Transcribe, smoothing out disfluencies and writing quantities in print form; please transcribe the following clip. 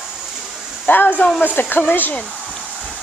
That was almost a collision.